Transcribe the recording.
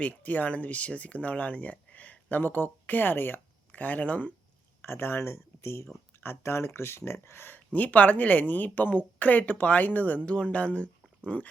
വ്യക്തിയാണെന്ന് വിശ്വസിക്കുന്നവളാണ് ഞാൻ. നമുക്കൊക്കെ അറിയാം. കാരണം അതാണ് ദൈവം, അതാണ് കൃഷ്ണൻ. നീ പറഞ്ഞില്ലേ നീ ഇപ്പം മുക്രയിട്ട് പായുന്നത് എന്തുകൊണ്ടാന്ന്?